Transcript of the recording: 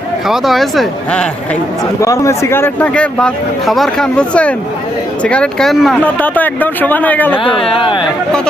খাওয়া দাওয়া হয়েছে? হ্যাঁ। গরমে সিগারেট না খেয়ে খাবার খান, বুঝছেন? সিগারেট খান না। না, তা তো একদম সমান হয়ে গেল তো। কত?